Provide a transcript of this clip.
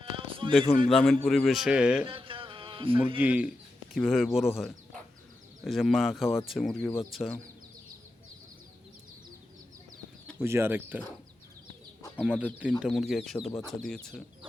দেখুন গ্রামীণ পরিবেশে মুরগি কিভাবে বড় হয়। এই যে মা খাওয়াচ্ছে মুরগির বাচ্চা, ওই যে আরেকটা। আমাদের তিনটা মুরগি একসাথে বাচ্চা দিয়েছে।